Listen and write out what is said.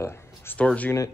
Storage unit.